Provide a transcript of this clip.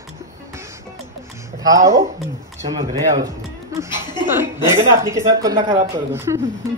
खाओ। चमक रहे हैं उसको। देखना अपनी किस्मत खुद ना खराब कर दो।